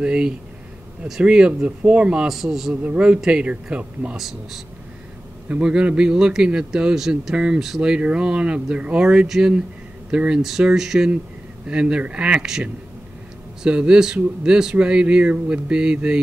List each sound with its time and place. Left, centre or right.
0.0 s a man's voice: centre
2.2 s a man's voice: centre
2.7 s a man's voice: right
4.2 s a man's voice: centre
5.5 s a man's voice: centre